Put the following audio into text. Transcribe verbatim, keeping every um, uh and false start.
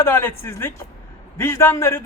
Adaletsizlik, vicdanları.